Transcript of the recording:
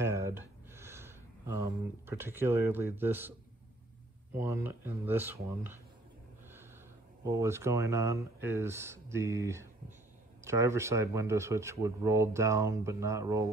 Had, particularly this one and this one. What was going on is the driver's side window switch would roll down but not roll